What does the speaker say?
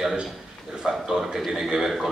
El factor que tiene que ver con